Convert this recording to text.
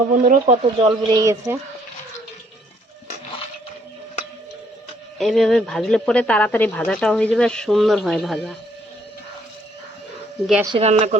বন্ধুরা কত জল বেরিয়ে গেছে। এইভাবে ভাজলে পরে তাড়াতাড়ি ভাজাটা হয়ে যাবে আর সুন্দর হয় ভাজা। গ্যাসে রান্না করলে।